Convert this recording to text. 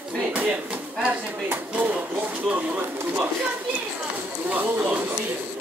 Бий, перший бий, голову. В сторону, Ростик, угла. Голову, всі.